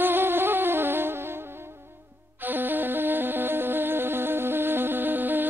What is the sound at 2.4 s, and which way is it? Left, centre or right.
Music, right.